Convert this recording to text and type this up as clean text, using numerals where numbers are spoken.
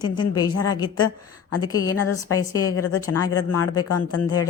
ತಿಂದು ತಿಂದು ಬೇಜಾರಾಗಿತ್ತು. ಅದಕ್ಕೆ ಏನಾದರೂ ಸ್ಪೈಸಿ ಆಗಿರೋದು, ಚೆನ್ನಾಗಿರೋದು ಮಾಡಬೇಕು ಅಂತಂದು ಹೇಳಿ.